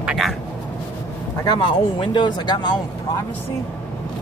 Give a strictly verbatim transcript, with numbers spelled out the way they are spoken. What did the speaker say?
I got, I got my own windows. I got my own privacy.